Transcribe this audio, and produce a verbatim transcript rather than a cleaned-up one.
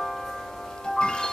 (no speech)